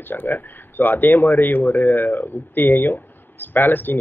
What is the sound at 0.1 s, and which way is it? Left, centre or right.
Speech, left.